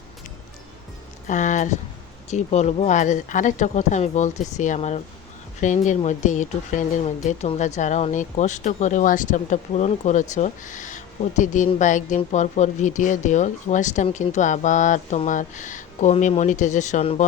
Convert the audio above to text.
আর কি বলবো, আর আরেকটা কথা আমি বলতেছি আমার ফ্রেন্ডের মধ্যে, ইউটিউব ফ্রেন্ডের মধ্যে, তোমরা যারা অনেক কষ্ট করে ওয়াচ টাইমটা পূরণ করেছো, প্রতিদিন বা একদিন পর পর ভিডিও দিও, ওয়াচ টাইম কিন্তু আবার তোমার কমে মনিটাইজেশন।